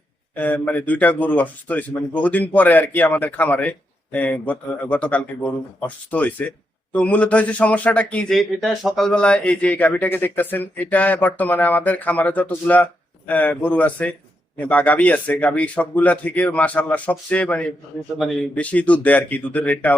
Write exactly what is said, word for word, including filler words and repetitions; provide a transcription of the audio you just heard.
আহ, মানে দুইটা গরু অসুস্থ হয়েছে, মানে বহুদিন পরে আর কি আমাদের খামারে আহ, গত- গতকালকে গরু অসুস্থ হয়েছে। তো মূলত হয়েছে সমস্যাটা কি, যে এটা সকালবেলা এই যে গাভীটাকে দেখতেছেন, এটা বর্তমানে আমাদের খামারে যতগুলা আহ, গরু আছে বা গাভী আছে, গাভী সবগুলা থেকে মাশাআল্লাহ সবচেয়ে মানে মানে বেশি দুধ দেয় আর কি, দুধের রেটটা।